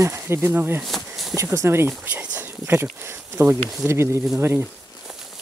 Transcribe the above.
Рябиновые. Очень вкусное варенье получается. Не хочу тавтологию из рябины, рябиновое варенье.